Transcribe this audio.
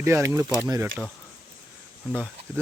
Idea ആരെങ്കിലും പറഞ്ഞു തരും കേട്ടോ. കണ്ടോ, ഇത്.